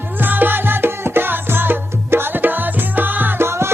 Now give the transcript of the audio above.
लावायला दिल द्या काल, लाल ग दिवा लावा.